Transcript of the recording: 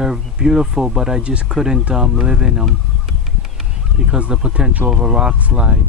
They're beautiful, but I just couldn't live in them because the potential of a rockslide.